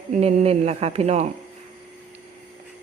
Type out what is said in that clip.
เน้นๆล่ะค่ะพี่น้อง